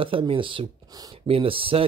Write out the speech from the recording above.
من الساكنة.